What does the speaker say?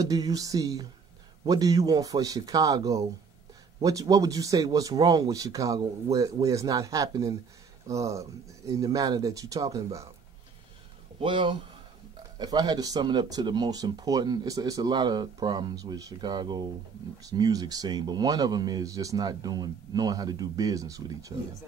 What do you see? What do you want for Chicago? What would you say what's wrong with Chicago where it's not happening in the manner that you're talking about? Well, if I had to sum it up to the most important, it's a lot of problems with Chicago's music scene, but one of them is just not knowing how to do business with each other.